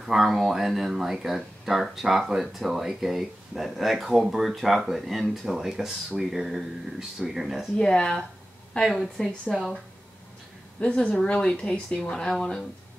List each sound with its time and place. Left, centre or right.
0.0 s speech: centre
7.7 s speech: centre
10.8 s speech: left